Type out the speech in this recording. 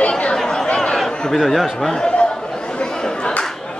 Capito ya, se va.